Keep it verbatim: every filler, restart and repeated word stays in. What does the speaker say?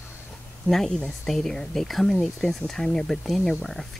Not even stay there. They come and they spend some time there, but then there were a